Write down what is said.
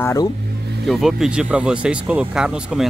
Que eu vou pedir para vocês colocar nos comentários.